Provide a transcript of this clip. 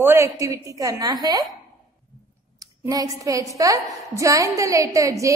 और एक्टिविटी करना है। नेक्स्ट पेज पर join the letter J.